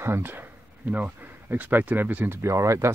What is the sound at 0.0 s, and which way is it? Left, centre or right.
Speech, right.